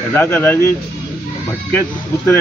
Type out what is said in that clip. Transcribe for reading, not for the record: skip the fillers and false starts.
यदा कदाचित भटके कुत्रे.